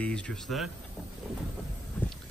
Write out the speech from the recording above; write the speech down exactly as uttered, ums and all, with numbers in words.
These just there.